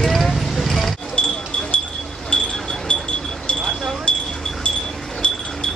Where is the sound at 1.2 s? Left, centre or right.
Left.